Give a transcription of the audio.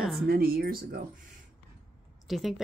That's many years ago. Do you think